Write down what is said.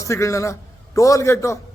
ಆಸ್ತಿಗಳನ್ನೆಲ್ಲ toll gate.